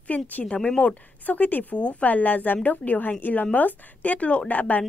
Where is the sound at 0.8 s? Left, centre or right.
Left.